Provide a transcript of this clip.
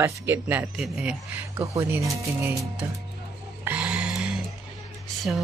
Basket natin. Ayan. Kukunin natin ngayon to. So,